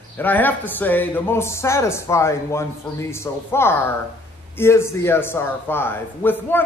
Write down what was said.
And I have to say, the most satisfying one for me so far is the SR5, with one